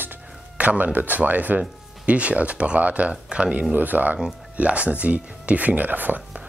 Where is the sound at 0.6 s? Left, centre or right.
Right.